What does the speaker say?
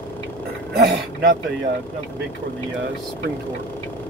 Not the big tour, the spring tour.